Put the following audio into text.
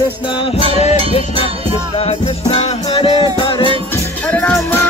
Krishna Hare Krishna, Krishna Krishna Hare Hare, Hare Rama.